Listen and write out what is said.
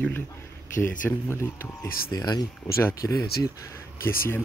Que ese animalito esté ahí. O sea, quiere decir que siempre.